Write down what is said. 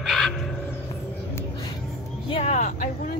Yeah, I wanted.